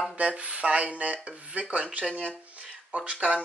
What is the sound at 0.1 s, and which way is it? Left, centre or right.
Speech, right.